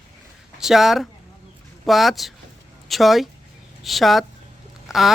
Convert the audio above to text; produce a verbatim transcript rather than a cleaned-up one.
চার, পাঁচ, ছয়, সাত, আট।